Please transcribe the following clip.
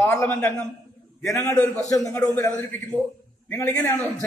Parliament അംഗം ജനങ്ങളുടെ ഒരു പ്രശ്നം നിങ്ങളുടെ മുമ്പിൽ അവതരിപ്പിക്കുമ്പോൾ നിങ്ങൾ ഇങ്ങനെയാണോ?